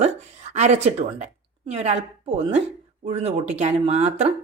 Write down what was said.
അരച്ചിട്ടുമുണ്ട്. ഇനി ഒരല്പം ഒന്ന് ഉഴുന്ന് പൊട്ടിക്കാനും മാത്രം.